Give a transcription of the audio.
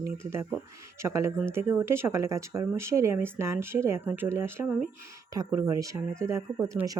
তো দেখো সকালে ঘুম থেকে উঠে সকালে কাজকর্ম সেরে আমি স্নান সেরে এখন চলে আসলাম আমি ঠাকুর ঘরের সামনে। তো দেখো প্রথমে।